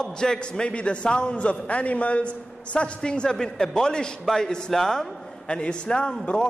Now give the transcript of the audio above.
Objects, maybe the sounds of animals, such things have been abolished by Islam, and Islam brought